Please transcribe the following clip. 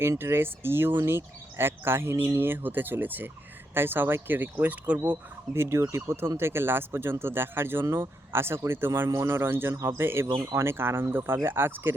Interest unique এক কাহিনী নিয়ে হতে চলেছে। তাই সবাইকে রিকোয়েস্ট করব ভিডিওটি প্রথম থেকে লাস্ট পর্যন্ত দেখার জন্য। আশা করি তোমার মনোরঞ্জন হবে এবং অনেক আনন্দ পাবে আজকের।